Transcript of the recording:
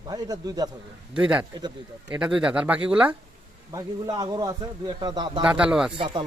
ভাই, এটা দুই দাঁত হবে। দুই দাঁত। এটা দুই দাঁত। এটা দুই দাঁত। আর বাকিগুলা? বাকিগুলো আগরও আছে, দুই একটা দাঁতালো আছে। দাঁতালো।